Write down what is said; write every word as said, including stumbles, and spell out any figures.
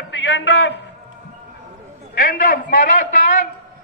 At the end of end of marathon.